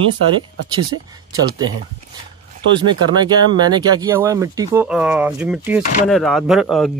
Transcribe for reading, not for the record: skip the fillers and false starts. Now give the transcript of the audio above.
सारे अच्छे से चलते हैं। तो इसमें करना क्या है, मैंने क्या किया हुआ है, मिट्टी को जो मिट्टी है इसको मैंने रात भर।